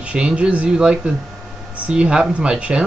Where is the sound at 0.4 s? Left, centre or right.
Right.